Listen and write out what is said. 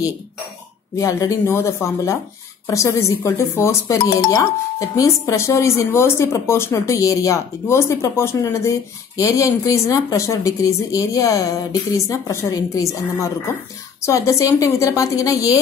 We already know the formula. Pressure is equal to force per area. That means pressure is inversely proportional to area. Inversely proportional என்னது? Area increase na pressure decrease, area decrease na pressure increase, அந்த மாதிரி இருக்கும். So at the same time இதில் பார்த்தீங்கன்னா.